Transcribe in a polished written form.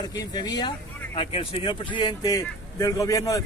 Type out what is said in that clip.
15 días a que el señor presidente del gobierno.